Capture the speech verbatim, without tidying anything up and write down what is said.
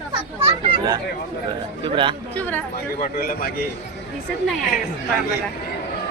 शुभ्रा, शुभ्रा. शुभ्रा. मागे पाठवायला मागे. दिसत नाही आहे आम्हाला.